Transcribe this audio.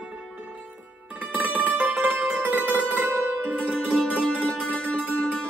(no speech)